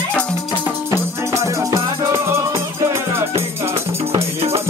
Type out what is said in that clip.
सोच्नै पर्यो सानो।